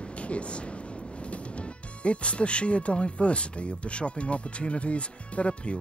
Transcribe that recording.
Kiss. It's the sheer diversity of the shopping opportunities that appeal.